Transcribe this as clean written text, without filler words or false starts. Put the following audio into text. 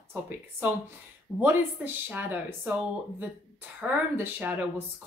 topic. So what is the shadow? So the term the shadow was